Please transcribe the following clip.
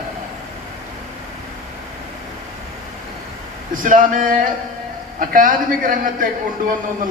ഇസ്ലാമിയെ academic രംഗത്തേക്ക് കൊണ്ടുവന്നു.